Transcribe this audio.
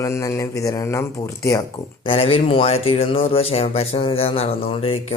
തന്നെ വിതരണം പൂർത്തിയാക്കും. നിലവിൽ 3200 രൂപ ക്ഷേമ പെൻഷൻ വിതരണം നടന്നുകൊണ്ടിരിക്കും.